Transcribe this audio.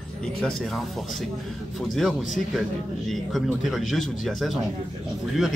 Et que là, c'est renforcé. Il faut dire aussi que les communautés religieuses ou diocèses ont voulu